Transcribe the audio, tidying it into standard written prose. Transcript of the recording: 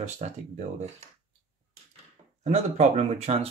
Electrostatic buildup. Another problem with